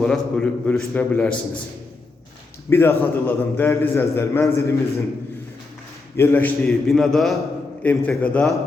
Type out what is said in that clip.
Olaraq bölüşdürə bilərsiniz. Bir daha xatırladım, dəyərli izləyicilər, mənzilimizin yerləşdiyi binada, MTK-da.